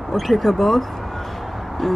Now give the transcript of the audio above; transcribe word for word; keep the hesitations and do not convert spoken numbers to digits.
Or take a bath.